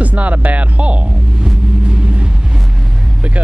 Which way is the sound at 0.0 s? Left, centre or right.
Right.